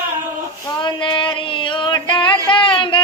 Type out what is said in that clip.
सोनेरी ओटात.